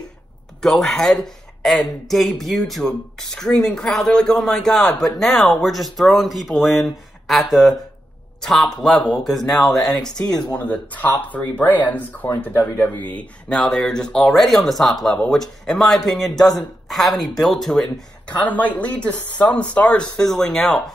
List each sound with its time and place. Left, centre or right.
0.6 s speech: centre
10.5 s speech: centre
13.5 s speech: centre
18.4 s speech: centre